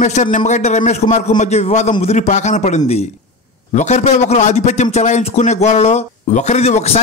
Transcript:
Commissioner Nimmagadda Ramesh Kumar కు మధ్య వివాదం ముదిరి పాకాన పడింది. ఒకరిపై ఒకరు ఆధిపత్యం చెలాయించుకునే గోలలో ఒకరిది ఒకసారి.